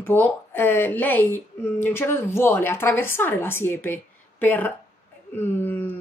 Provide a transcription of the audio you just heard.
Lei in un certo vuole attraversare la siepe per